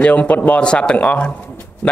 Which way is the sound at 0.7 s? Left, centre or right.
Left.